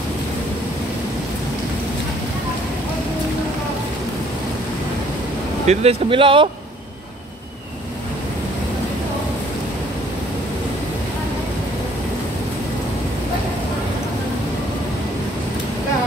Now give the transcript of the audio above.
Dito tayo sa kabila, oh.